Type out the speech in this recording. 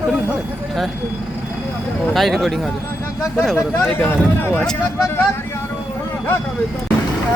হ্যাঁ, কাই রেকর্ডিং হবে। কোথায় করো? এই তো হবে। ও আচ্ছা।